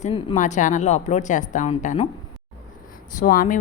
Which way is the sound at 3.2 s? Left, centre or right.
Left.